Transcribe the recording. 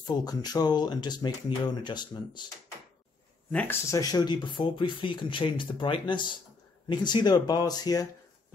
Full control and just making your own adjustments. Next, as I showed you before briefly, you can change the brightness. And you can see there are bars here.